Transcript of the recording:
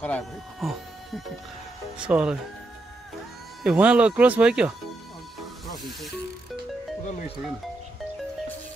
Sir ए उहाँ cross भयो क्या? क्रस हुन्छ, उता लगिसक्यो नि।